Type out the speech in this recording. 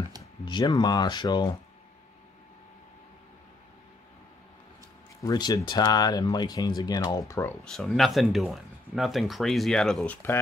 Jim Marshall, Richard Todd, and Mike Haynes again, all pro. So nothing doing. Nothing crazy out of those packs.